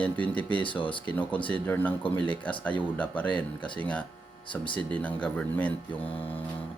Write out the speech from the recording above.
Yung 20 pesos, kino-consider ng Comelec as ayuda pa rin kasi nga subsidy ng government yung.